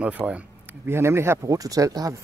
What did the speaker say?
Noget for jer. Vi har nemlig her på Ruths Hotel, der har vi